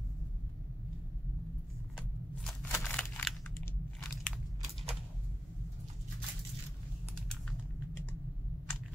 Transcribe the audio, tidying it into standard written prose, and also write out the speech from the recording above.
(no speech)